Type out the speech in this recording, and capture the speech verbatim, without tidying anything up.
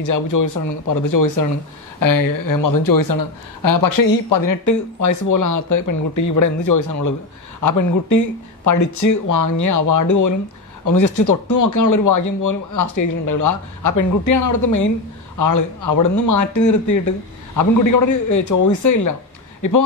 ഹിജാബ് ചോയ്സാണ്, പർദ്ദ ചോയ്സാണ്, മതം ചോയ്സാണ്. പക്ഷേ ഈ പതിനെട്ട് വയസ്സ് പോലാകാത്ത പെൺകുട്ടി ഇവിടെ എന്ത് ചോയ്സാണുള്ളത്? ആ പെൺകുട്ടി പഠിച്ച് വാങ്ങിയ അവാർഡ് പോലും ഒന്ന് ജസ്റ്റ് തൊട്ട് നോക്കാനുള്ളൊരു ഭാഗ്യം പോലും ആ സ്റ്റേജിൽ ഉണ്ടായുള്ളൂ. ആ ആ പെൺകുട്ടിയാണ് അവിടുത്തെ മെയിൻ ആള്. അവിടെ നിന്ന് മാറ്റി നിർത്തിയിട്ട് ആ പെൺകുട്ടിക്ക് അവിടെ ഒരു ചോയ്സേ ഇല്ല. ഇപ്പോൾ.